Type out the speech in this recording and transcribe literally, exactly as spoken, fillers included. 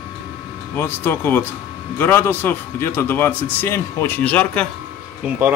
Вот столько вот градусов, где-то двадцать семь, очень жарко. Думаю, пора.